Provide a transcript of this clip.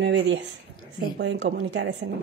910. Se pueden comunicar a ese número.